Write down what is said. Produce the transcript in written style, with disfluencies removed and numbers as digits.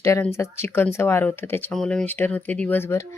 मिस्टरांचा चिकनचं वार होतं, त्याच्यामुळे मिस्टर होते दिवसभर.